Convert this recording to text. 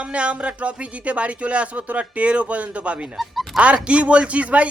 সামনে আমরা ট্রফি জিতে বাড়ি চলে আসবো, তোরা টেরও পর্যন্ত পাবি না। আর কি বলছিস ভাই?